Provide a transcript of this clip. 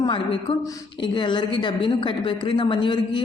ಮಾಡಬೇಕು. ಈಗ ಎಲ್ಲರಿಗೆ ಡಬ್ಬಿನೂ ಕಟ್ಟಬೇಕ್ರಿ. ನಮ್ಮ ಮನೆಯವ್ರಿಗೆ.